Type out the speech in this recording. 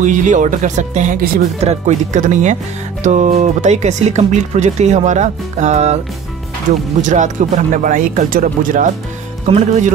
Easily order कर सकते हैं, किसी भी तरह कोई दिक्कत नहीं है। तो बताइए कैसी लगी कंप्लीट प्रोजेक्ट ये हमारा जो गुजरात के ऊपर हमने बनाई है, culture of Gujarat. Comment करके जरूर।